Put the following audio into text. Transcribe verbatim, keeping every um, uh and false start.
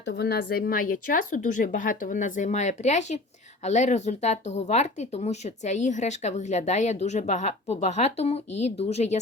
Вона займає часу, дуже багато вона займає пряжі, але результат того вартий, тому що ця іграшка виглядає дуже по-багатому і дуже яскраво.